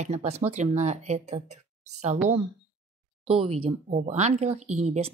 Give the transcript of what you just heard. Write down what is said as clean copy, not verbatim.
Посмотрим на этот псалом, то увидим об ангелах и небесных.